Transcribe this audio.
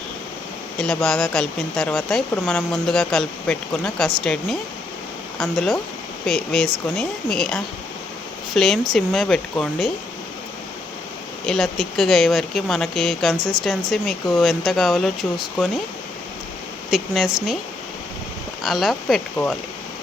ఇలా బాగా కలిపిన తర్వాత ఇప్పుడు మనం ముందుగా కలిపి పెట్టుకున్న కస్టర్డ్ని అందులో వేసుకొని మీ ఫ్లేమ్ సిమ్మే పెట్టుకోండి. ఇలా థిక్గా అయ్యే వరకు మనకి కన్సిస్టెన్సీ మీకు ఎంత కావాలో చూసుకొని థిక్నెస్ని అలా పెట్టుకోవాలి.